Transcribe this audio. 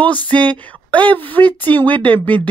Say everything wey dem bin.